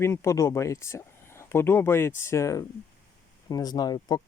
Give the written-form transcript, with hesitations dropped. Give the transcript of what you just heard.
Він подобається. Подобається, не знаю,.